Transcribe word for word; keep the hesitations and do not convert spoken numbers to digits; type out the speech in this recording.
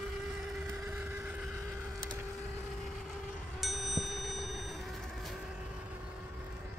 (no speech)